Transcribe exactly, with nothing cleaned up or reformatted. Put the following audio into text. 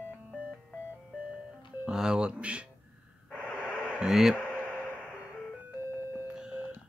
I what? Yep.